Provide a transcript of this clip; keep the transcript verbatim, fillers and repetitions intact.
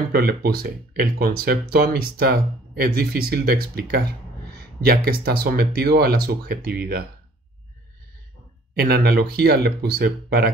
Le puse: el concepto amistad es difícil de explicar, ya que está sometido a la subjetividad. En analogía le puse: para.